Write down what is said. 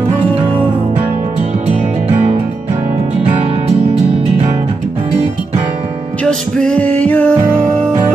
Just be you.